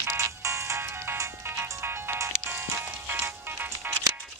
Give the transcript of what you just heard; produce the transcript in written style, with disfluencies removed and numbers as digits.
(no speech)